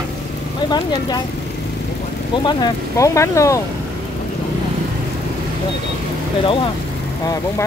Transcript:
Mấy bánh nha anh trai? 4 bánh hả? 4 bánh luôn. Đầy đủ hả? Rồi 4 bánh.